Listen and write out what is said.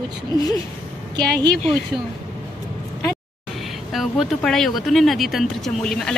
पूछूं, क्या ही पूछूं। वो तो पढ़ा ही होगा तूने नदी तंत्र चमोली में।